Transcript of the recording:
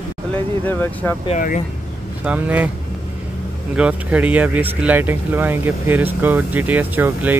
चले जी इधर वर्कशॉप पे आ गए, सामने गोस्ट खड़ी है, अभी इसकी लाइटें खुलवाएंगे, फिर इसको GTS चौक ले।